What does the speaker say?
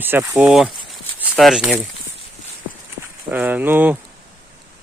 По стержневі. Ну,